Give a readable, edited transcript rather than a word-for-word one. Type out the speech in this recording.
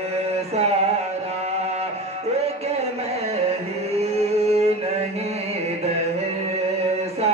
सारा, एक मैं ही नहीं दहर।